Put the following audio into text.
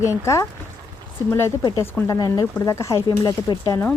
ఇంకా సిమ్లో అయితే పెట్టేసుకుంటానండి. ఇప్పుడు దాకా హై ఫ్లేమ్లో అయితే పెట్టాను.